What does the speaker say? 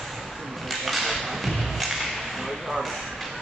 No, it's harder.